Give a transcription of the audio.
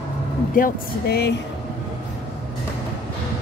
Delts today.